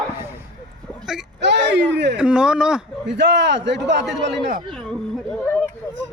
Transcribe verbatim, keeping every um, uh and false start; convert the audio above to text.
No no. Ijaz, এইটুকু হাতে দিতে পারলি না।